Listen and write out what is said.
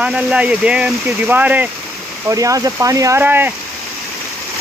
अल्लाह, ये डैम की दीवार है और यहाँ से पानी आ रहा है।